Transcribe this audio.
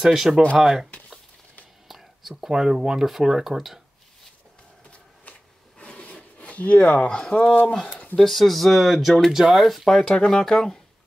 Insatiable High. So quite a wonderful record. Yeah, this is Jolie Jive by Takenaka.